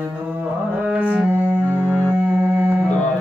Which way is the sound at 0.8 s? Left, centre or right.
Centre.